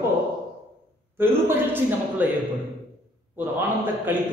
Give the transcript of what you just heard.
பெருமகிழ்ச்சி நமக்குள்ள ஏற்படும், ஒரு ஆனந்த களிப்பு.